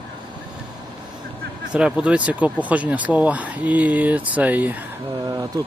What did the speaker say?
Треба подивитися, якого походження слова. І цей. Тут.